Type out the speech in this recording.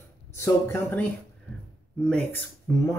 Soap Company makes